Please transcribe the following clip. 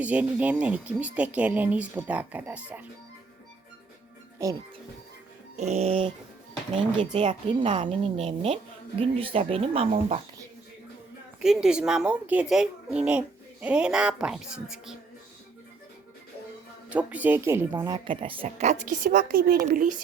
Ninemle ikimiz tekerleniyiz burada arkadaşlar. Evet. Ben gece yatayım nane ninemle. Gündüz de benim mamam bakıyor. Gündüz mamam, gece ninem. Ne yapayım şimdi? Çok güzel geliyor bana arkadaşlar. Kaç kişi bakıyor beni biliyorsun.